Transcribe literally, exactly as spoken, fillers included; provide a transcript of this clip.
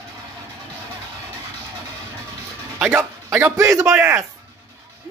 I got, I got bees in my ass!